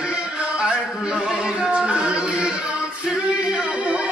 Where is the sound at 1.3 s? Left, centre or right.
Right.